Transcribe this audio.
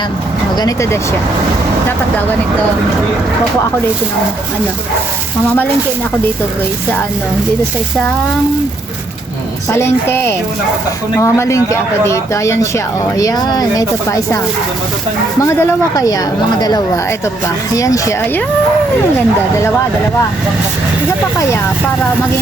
Oh, ganito daw siya. Dapat daw ganito. Kukuha ako dito ng ano. Mamamalengke na ako dito, guys, sa ano, dito sa isang palengke. Mamamalengke ako dito. Ayan siya, oh. Ayan. Ito pa, isa. Mga dalawa kaya? Mga dalawa. Ito pa. Ayan siya. Ayan. Ang ganda. Dalawa, dalawa. Isa pa kaya para maging